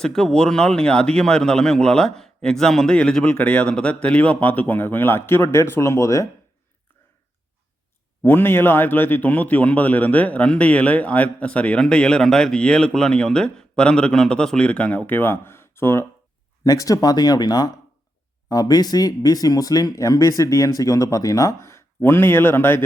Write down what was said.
ஒரு நாள் நீங்கள் அதிகமாக இருந்தாலுமே உங்களால் எக்ஸாம் வந்து எலிஜிபிள் கிடையாதுன்றதை தெளிவாக பார்த்துக்கோங்க, ஓகேங்களா? அக்யூரேட் டேட் சொல்லும்போது 1/7/1999லேருந்து 2/7 ஆயிரத்தி சாரி 2/7/2007க்குள்ளே நீங்கள் வந்து பிறந்திருக்கணுன்றதை சொல்லியிருக்காங்க, ஓகேவா? ஸோ நெக்ஸ்ட்டு பார்த்தீங்க அப்படின்னா பிசி, பிசி முஸ்லீம், எம்பிசி, டிஎன்சிக்கு வந்து பார்த்தீங்கன்னா 1/7 2000.